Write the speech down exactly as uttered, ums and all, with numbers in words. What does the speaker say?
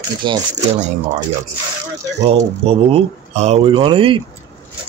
You can't steal anymore, Yogi. Well, Bubble, how are we gonna eat?